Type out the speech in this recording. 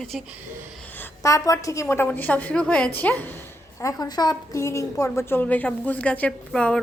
তারপর থেকে মোটামুটি সব শুরু হয়েছে। এখন সব ক্লিনিং পর্ব চলবে, সব গুছগাছের।